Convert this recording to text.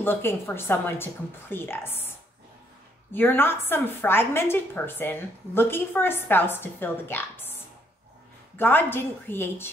Looking for someone to complete us. You're not some fragmented person looking for a spouse to fill the gaps. God didn't create